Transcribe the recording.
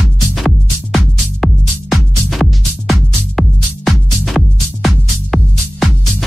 (no speech)